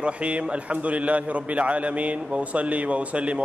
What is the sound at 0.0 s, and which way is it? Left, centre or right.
A man's voice, right.